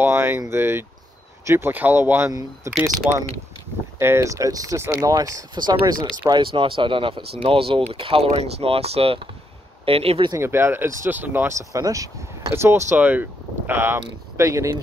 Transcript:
Buying the Duplicolor one, the best one, as it's just a nice, for some reason it sprays nice. I don't know if it's a nozzle, the coloring's nicer, and everything about it, it's just a nicer finish. It's also, being an